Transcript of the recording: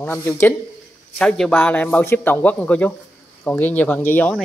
5,9 triệu, 6,3 triệu là em bao ship toàn quốc cô chú. Còn riêng về phần dây gió này.